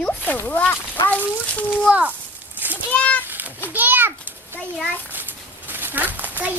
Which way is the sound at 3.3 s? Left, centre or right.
Right.